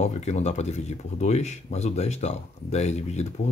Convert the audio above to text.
Óbvio que não dá para dividir por 2, mas o 10 dá. Ó. 10 dividido por